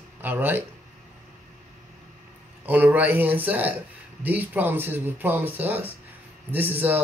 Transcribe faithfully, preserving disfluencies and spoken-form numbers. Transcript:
All right? On the right-hand side, these promises were promised to us. This is uh.